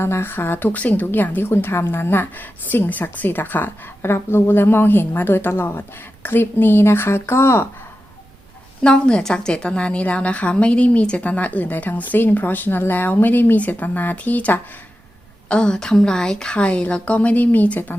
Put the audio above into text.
นะคะ ทุกสิ่งทุกอย่างที่คุณทำนั้นน่ะ สิ่งศักดิ์สิทธิ์อะค่ะ รับรู้และมองเห็นมาโดยตลอด คลิปนี้นะคะก็ นอกเหนือจากเจตนานี้แล้วนะคะ ไม่ได้มีเจตนาอื่นใดทั้งสิ้น เพราะฉะนั้นแล้วไม่ได้มีเจตนาที่จะ ทำร้ายใคร แล้วก็ไม่ได้มีเจต